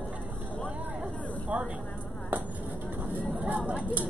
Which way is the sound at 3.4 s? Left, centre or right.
Right.